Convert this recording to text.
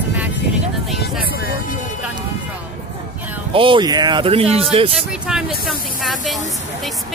A mass shooting, and then they use that for gun control, you know? Oh yeah, they're going to use this. Every time that something happens, they spin.